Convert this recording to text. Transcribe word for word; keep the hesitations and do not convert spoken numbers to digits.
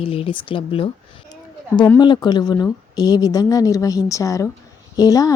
Ladies క్లబ్లో బొమ్మల కొలువును ఏ విధంగా నిర్వహించారో, ఎలా.